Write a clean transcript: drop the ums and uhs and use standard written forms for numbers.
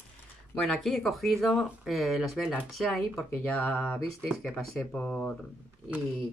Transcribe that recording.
Bueno, aquí he cogido las velas Chai, porque ya visteis que pasé por... y